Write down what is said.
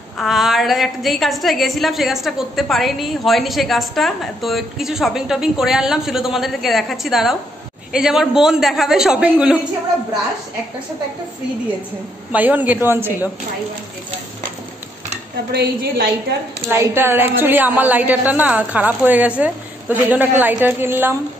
আর একটা যেই কাজটা গেছিলাম সেই কাজটা করতে পারিনি, হয়নি সেই কাজটা। তো কিছু শপিং টপিং করে আনলাম, সেগুলো তোমাদেরকে দেখাচ্ছি, দাঁড়াও। এই যে আমার বোন দেখাবে শপিংগুলো। আমরা ব্রাশ একটার সাথে একটা ফ্রি দিয়েছে, by one get one ছিল। By one get one. তারপরে এই যে lighter, lighter actually আমার লাইটারটা না খারাপ হয়ে গেছে, তো সেই জন্য একটা লাইটার কিনলাম।